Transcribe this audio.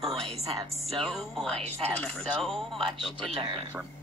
Boys have so much to learn.